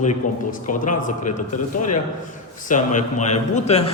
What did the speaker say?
Комплекс квадрат, закрита територія, все як має бути.